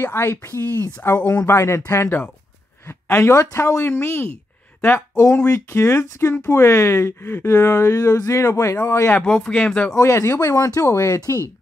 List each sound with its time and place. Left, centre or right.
0.0 s speech: left
5.3 s speech: left
9.1 s speech: centre
9.9 s speech: left